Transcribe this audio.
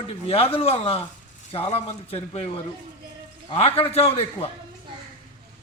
వ్యాధుల వలన చాలామంది చనిపోయేవారు. ఆకలి చావులు ఎక్కువ.